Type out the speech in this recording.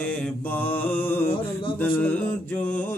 बादल जो।